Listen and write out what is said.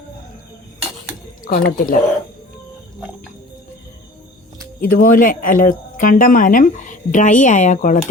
കൊള്ളത്തില്ല. ഇതുപോലെ അല്ല, കണ്ടമാനം ഡ്രൈ ആയാൽ കൊള്ളത്തില്ല.